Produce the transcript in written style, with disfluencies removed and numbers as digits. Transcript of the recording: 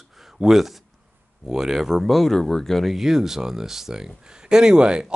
with whatever motor we're going to use on this thing. Anyway,